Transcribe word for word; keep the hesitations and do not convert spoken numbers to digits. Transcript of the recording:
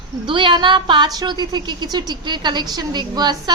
দুই আনা পাঁচ রতি থেকে কিছু টিকলির কালেকশন দেখবো।